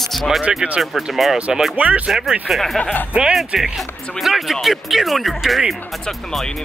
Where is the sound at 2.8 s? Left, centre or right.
Left.